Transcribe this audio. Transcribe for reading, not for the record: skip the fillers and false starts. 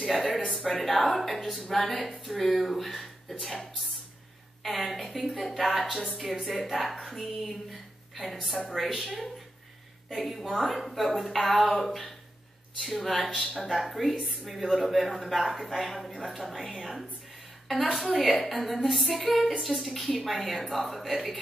Together to spread it out and just run it through the tips. And I think that that just gives it that clean kind of separation that you want, but without too much of that grease, maybe a little bit on the back if I have any left on my hands. And that's really it. And then the secret is just to keep my hands off of it, because